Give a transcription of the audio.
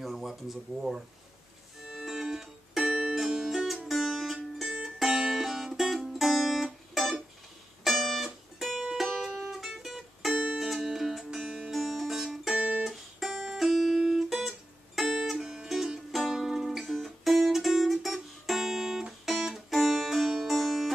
On weapons of war.